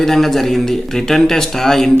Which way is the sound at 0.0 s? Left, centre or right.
Centre.